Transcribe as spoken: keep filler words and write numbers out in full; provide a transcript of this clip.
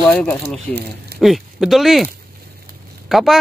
Ayo kak solusi. Wih, betul nih. Kapan?